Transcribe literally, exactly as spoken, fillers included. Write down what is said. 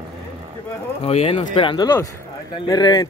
Todo bien, esperándolos. Me reventó.